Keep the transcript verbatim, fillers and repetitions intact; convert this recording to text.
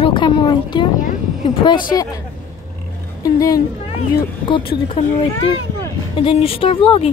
Little camera right there. You press it, and then you go to the camera right there, and then you start vlogging.